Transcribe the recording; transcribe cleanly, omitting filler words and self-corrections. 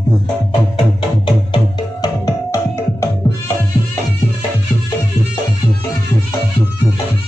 (no speech)